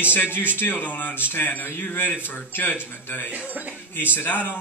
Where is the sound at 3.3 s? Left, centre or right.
Right.